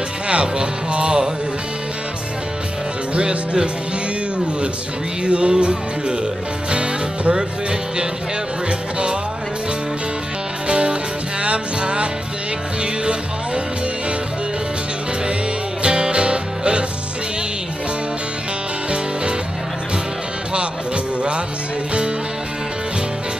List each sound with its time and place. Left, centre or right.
0.3 s speech: right
3.2 s music: right
5.2 s music: right
10.7 s music: right
15.8 s music: right
20.5 s music: right